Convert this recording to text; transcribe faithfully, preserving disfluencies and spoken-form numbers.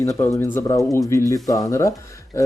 Напевно, він забрав у Віллі Таннера.